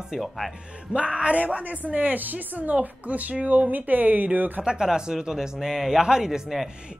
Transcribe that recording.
すよ。はい。まあ、あれはですね、シスの復讐を見ている方からするとですね、やはりですね、